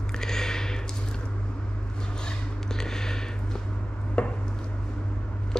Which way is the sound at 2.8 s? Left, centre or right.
Centre.